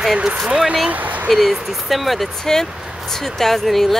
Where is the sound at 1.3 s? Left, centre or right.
Centre.